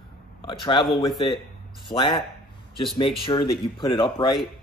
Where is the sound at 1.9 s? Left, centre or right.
Centre.